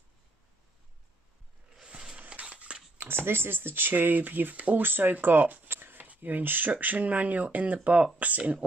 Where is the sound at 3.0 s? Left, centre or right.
Right.